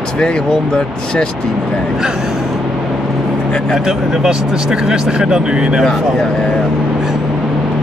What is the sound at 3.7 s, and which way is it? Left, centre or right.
Speech, centre.